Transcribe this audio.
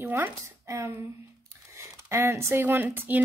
You want. And so you